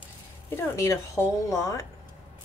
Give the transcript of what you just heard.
You don't need a whole lot.